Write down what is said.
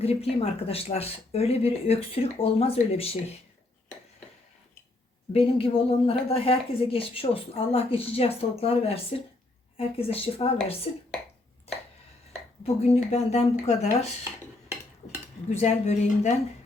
Gripliyim arkadaşlar. Öyle bir öksürük olmaz öyle bir şey. Benim gibi olanlara da herkese geçmiş olsun. Allah geçici hastalıklar versin. Herkese şifa versin. Bugünlük benden bu kadar. Güzel böreğimden.